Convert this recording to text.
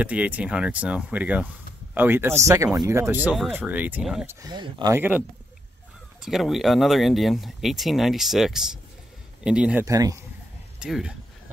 Get the 1800s now. Way to go. Oh, that's the second one. You got the silver for 1800s. You got another Indian, 1896 Indian head penny. Dude.